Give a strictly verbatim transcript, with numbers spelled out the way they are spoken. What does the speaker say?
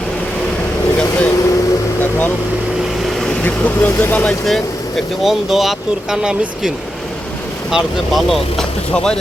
ঠিক আছে। এখন ভিক্ষুক যে বানাইছে একটি অন্ধ আতুর কানা মিসকিন, আর যে ভালো সবাই।